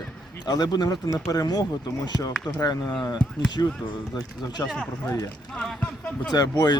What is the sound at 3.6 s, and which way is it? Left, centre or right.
Speech, left.